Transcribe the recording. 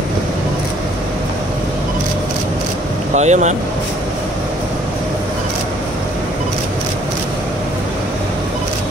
Kaya man.